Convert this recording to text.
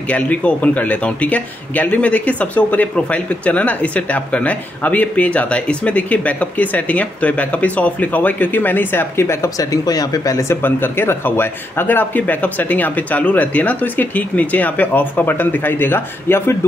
Gallery को open कर लेता हूँ, ठीक है। गैलरी में देखिए सबसे ऊपर ये प्रोफाइल पिक्चर है ना, इसे टैप करना है। अब ये पेज आता है, इसमें देखिए बैकअप की सेटिंग है, तो ये backup is of लिखा हुआ है क्योंकि मैंने इस ऐप की बैकअप सेटिंग को यहाँ पे पहले से बंद करके रखा हुआ है। अगर आपकी बैकअप सेटिंग यहाँ पे चालू रहती है ना, तो इसके ठीक नीचे यहाँ पे ऑफ का बटन दिखाई देगा या फिर डू